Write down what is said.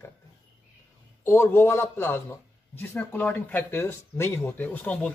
करते हैं। और वो वाला प्लाज्मा जिसमें क्लॉटिंग फैक्टर्स नहीं होते उसको हम बोलते